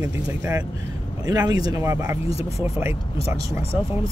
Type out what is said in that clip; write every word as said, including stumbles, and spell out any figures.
And things like that. Even though I haven't used it in a while, but I've used it before for like massages for myself, I wanna